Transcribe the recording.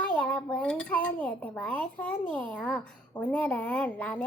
여러분, 서연이 유튜버의 서연이에요. 오늘은 라면.